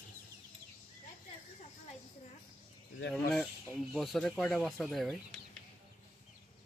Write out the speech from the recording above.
তার মানে বছরে কয়টা বাচ্চা দেয় ভাই?